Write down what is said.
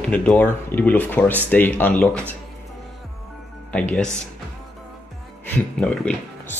Open the door, it will of course stay unlocked, I guess. No, it will.